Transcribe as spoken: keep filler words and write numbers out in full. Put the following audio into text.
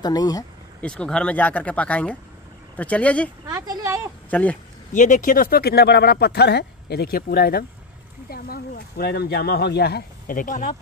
तो नहीं है, इसको घर में जा करके पकाएंगे। तो चलिए जी, हाँ चलिए आइए, चलिए। ये देखिए दोस्तों कितना बड़ा बड़ा पत्थर है, ये देखिए पूरा एकदम जामा हुआ, पूरा एकदम जामा हो गया है। ये देखिए।